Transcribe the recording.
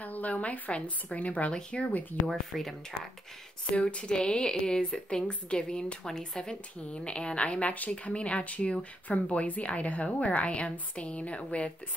Hello, my friends. Sabrina Barella here with your Freedom Track. So today is Thanksgiving 2017, and I am actually coming at you from Boise, Idaho, where I am staying with